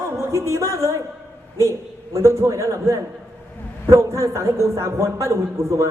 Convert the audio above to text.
หัวคิดดีมากเลย นี่มึงต้องช่วยแล้วล่ะเพื่อน พระองค์ท่านสั่งให้กูสามคนปั้นหุ่นกุสุมา